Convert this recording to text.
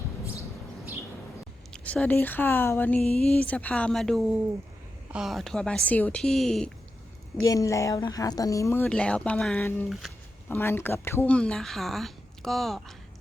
สวัสดีค่ะ วันนี้จะพามาดู ถั่วบราซิลที่ เย็นแล้วนะคะ ตอนนี้มืดแล้วประมาณเกือบทุ่มนะคะ ก็